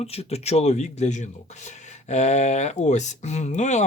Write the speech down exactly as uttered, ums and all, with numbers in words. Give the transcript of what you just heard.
Чи то чоловік для жінок. Е, ось. Ну, а